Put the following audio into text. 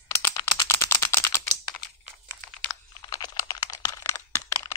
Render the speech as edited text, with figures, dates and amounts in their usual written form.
(no speech)